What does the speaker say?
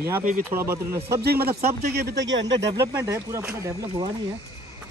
यहाँ पे भी थोड़ा बहुत उन्होंने सब जगह, मतलब सब जगह अभी तक ये अंडर डेवलपमेंट है, पूरा पूरा डेवलप हुआ नहीं है।